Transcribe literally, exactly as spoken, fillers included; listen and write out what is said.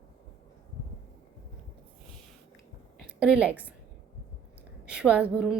Relax. श्वास भरून.